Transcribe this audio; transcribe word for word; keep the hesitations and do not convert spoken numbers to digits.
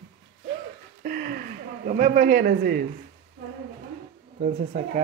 Come pues, Génesis. Entonces acá.